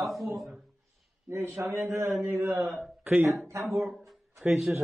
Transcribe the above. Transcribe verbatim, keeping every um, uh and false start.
那下面的那个可以摊铺。可以试试。